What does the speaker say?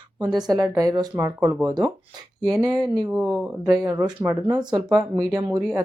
ಒಂದೇ ಸಲ dry roast ಮಾಡ್ಕೊಳ್ಬೋದು. ಏನೇ ನೀವು ಡ್ರೈ ರೋಸ್ಟ್ ಮಾಡಿದ್ರು ಸ್ವಲ್ಪ ಮೀಡಿಯಮ್ ಉರಿ.